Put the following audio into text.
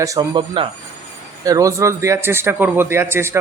সম্ভব না। রোজ রোজ দেওয়ার চেষ্টা করব, দেওয়ার চেষ্টা।